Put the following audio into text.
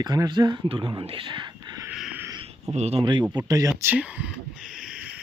এখানে আছে দুর্গা মন্দির। আপাতত আমরা এই ওপরটায় যাচ্ছি।